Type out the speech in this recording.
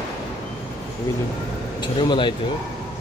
여기 좀 저렴한 아이들.